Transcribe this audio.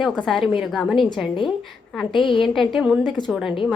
ఒకసారి మీరు గమనించండి. అంటే ఏంటంటే ముందుకు చూడండి.